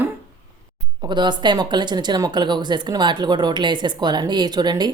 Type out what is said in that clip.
ఒక దోసకాయ ముక్కల్ని చిన్న చిన్న ముక్కలుగా కోసేసుకుని వాటిని కూడా రోట్లో వేసేసుకోవాలండి. ఇవి చూడండి.